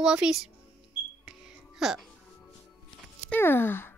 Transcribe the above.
Wolfies. Huh.